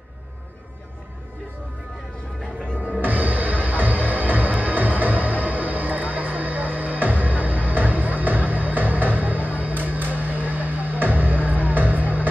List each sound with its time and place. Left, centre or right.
2.7 s music: right